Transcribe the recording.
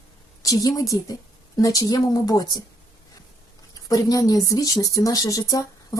Чиї ми діти, на чиєму ми боці? В порівнянні з вічністю наше життя.